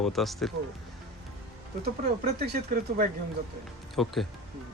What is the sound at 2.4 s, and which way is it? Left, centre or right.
Speech, right.